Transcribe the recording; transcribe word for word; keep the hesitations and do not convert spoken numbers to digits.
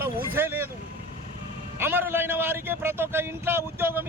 ఊసే లేదు. అమరులైన వారికి ప్రతి ఒక్క ఇంట్లో ఉద్యోగం.